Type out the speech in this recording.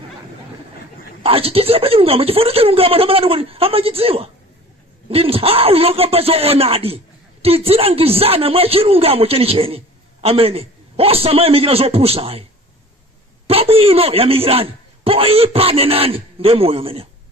Achitizira pa chilungamo, chifukwa chilungamo anthu amalani kuti amachidziwa. Ndi nthawi yokamba zoonadi, tidzilangizana mwa chilungamo chenicheni. Amene osamayamikira zopusayi. Pabwino yamikirani, poyipa nenani. Ndiye moyo umenewo.